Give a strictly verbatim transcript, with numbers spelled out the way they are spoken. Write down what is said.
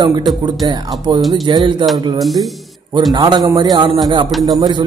அவங்க கிட்ட கொடுத்தேன். அப்போது வந்து ஜெயலலிதா அவர்கள் வந்து ஒரு நாடகம் மாதிரி ஆடினாங்க அப்படின்ற மாதிரி சொல்லி.